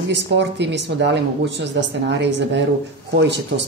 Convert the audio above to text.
Sport i mi smo dali mogućnost da stanari izaberu koji će to